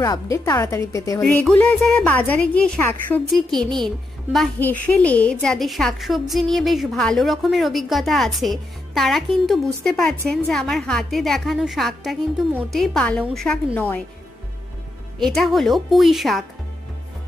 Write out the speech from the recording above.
Update তাড়াতাড়ি পেতে হলে। রেগুলার যারা বাজারে গিয়ে শাকসবজি কেনেন বা হেসেলে যাদের শাকসবজি নিয়ে বেশ ভালো রকমের অভিজ্ঞতা আছে, তারা কিন্তু বুঝতে পারছেন যে আমার হাতে দেখানো শাকটা কিন্তু মোটেই পালং শাক নয়, এটা হলো পুঁই শাক।